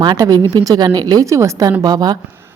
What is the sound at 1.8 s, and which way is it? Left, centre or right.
Speech, right.